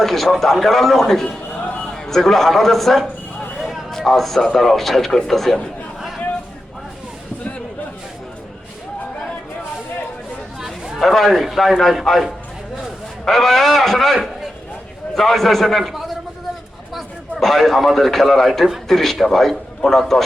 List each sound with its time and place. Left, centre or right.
0.0 s a man's voice: centre
10.9 s a man's voice: centre
17.4 s a man's voice: centre